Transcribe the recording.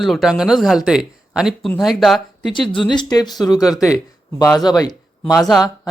लोटांगणच घालते आणि पुन्हा एकदा तिची जुनी स्टेप सुरू करते. बाळजाबाई, माझा.